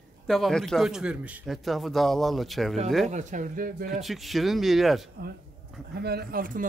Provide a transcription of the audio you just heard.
Devamlı göç vermiş. Etrafı dağlarla çevrili. Dağlarla çevrili. Böyle Küçük şirin bir yer. Hemen altından.